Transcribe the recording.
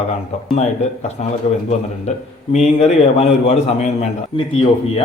കേട്ടോ. നന്നായിട്ട് കഷ്ണങ്ങളൊക്കെ വെന്ത് വന്നിട്ടുണ്ട്. മീൻകറി വേവാൻ ഒരുപാട് സമയമൊന്നും വേണ്ട. ഇനി തീ ഓഫ് ചെയ്യുക.